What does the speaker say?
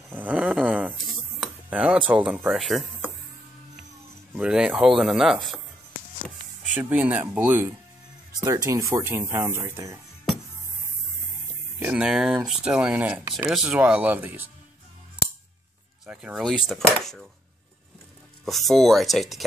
Now it's holding pressure, but it ain't holding enough. Should be in that blue. It's 13 to 14 pounds right there. Getting there, still ain't it. So this is why I love these. So I can release the pressure before I take the cap.